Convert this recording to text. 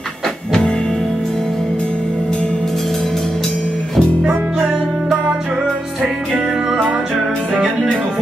Brooklyn Dodgers taking lodgers, they get a nickel.